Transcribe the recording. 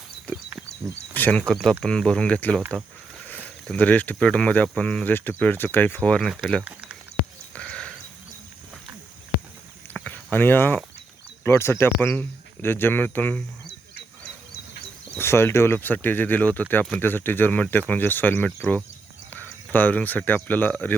शेणखत आपण भरून घेतलेला होता. त्यानंतर रेस्ट पिरियडमध्ये आपण रेस्ट पिरियडचं काही फवारण्या केल्या आणि या प्लॉटसाठी आपण जे जमिनीतून सॉईल डेव्हलपसाठी जे दिलं होतं ते आपण त्यासाठी जर्मन टेक्नॉलॉजी सॉइलमेट प्रो, फ्लावरिंगसाठी आपल्याला.